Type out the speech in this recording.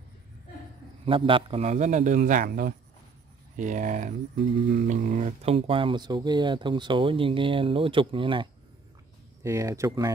Lắp đặt của nó rất là đơn giản thôi. Thì mình thông qua một số cái thông số như cái lỗ trục như này, thì trục này.